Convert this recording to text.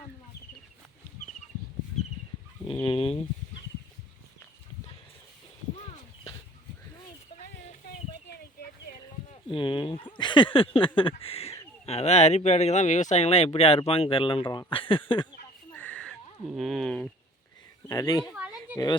ம். ம். அதான் அரிப்பு எடுக்க தான் விவசாயிங்களாம் எப்படி அறுப்பாங்கன்னு தெரிலன்றான். ம். அது.